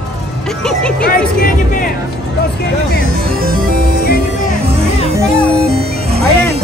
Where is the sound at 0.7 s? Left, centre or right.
Centre.